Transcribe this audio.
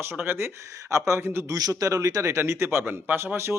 টাকা দিয়ে আপনারা কিন্তু 213 লিটার এটা নিতে পারবেন। পাশাপাশি।